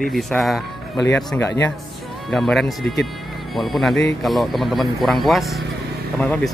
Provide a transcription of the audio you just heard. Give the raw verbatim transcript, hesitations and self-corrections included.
Bisa melihat seenggaknya gambaran sedikit. Walaupun nanti kalau teman-teman kurang puas, teman-teman bisa.